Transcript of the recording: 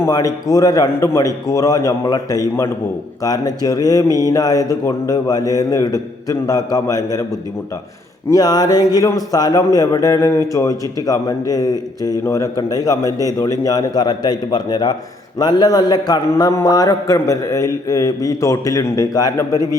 മണിക്കൂറോ 2 മണിക്കൂറോ നമ്മളെ ടൈമാണ് പോകും. കാരണം ചെറിയ മീനായത് കൊണ്ട് വലയെന്ന് എടുത്തുണ്ടാക്കാൻ ഭയങ്കര ബുദ്ധിമുട്ടാണ്. ഇനി ആരെങ്കിലും സ്ഥലം എവിടെയാണെന്ന് ചോദിച്ചിട്ട് കമൻറ്റ് ചെയ്യുന്നവരൊക്കെ ഉണ്ടെങ്കിൽ കമൻറ്റ് ചെയ്തോളി, ഞാൻ കറക്റ്റായിട്ട് പറഞ്ഞുതരാം. നല്ല നല്ല കണ്ണന്മാരൊക്കെ ഈ തോട്ടിലുണ്ട്. കാരണം ഇവർ.